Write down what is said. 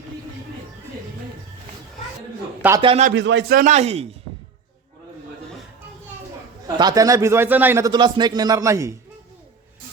तात्यांना भिजवायचं नाही, तात्यांना भिजवायचं नाही ना तर तुला स्नेक नेणार नाही.